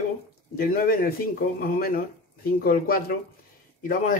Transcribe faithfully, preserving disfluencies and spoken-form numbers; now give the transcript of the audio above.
Del nueve en el cinco, más o menos, cinco el cuatro, y lo vamos a